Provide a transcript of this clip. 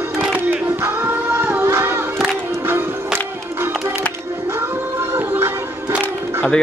I think